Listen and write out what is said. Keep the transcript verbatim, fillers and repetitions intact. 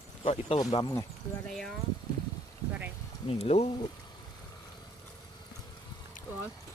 ก็อีโต้ล้ำไง คืออะไรอ่ะ คืออะไร ไม่รู้ อ๋อ